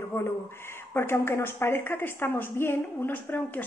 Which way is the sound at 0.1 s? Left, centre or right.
Left.